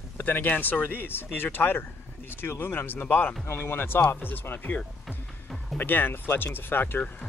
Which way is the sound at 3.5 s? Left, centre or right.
Left.